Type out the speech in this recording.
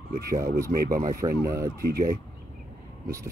which was made by my friend TJ, Mr.